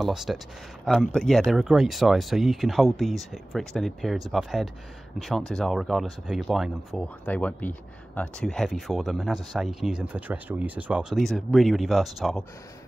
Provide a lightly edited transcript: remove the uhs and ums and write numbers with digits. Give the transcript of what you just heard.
I lost it. But yeah, they're a great size, so you can hold these for extended periods above head, and chances are, regardless of who you're buying them for, they won't be too heavy for them. And as I say, you can use them for terrestrial use as well. So these are really, really versatile.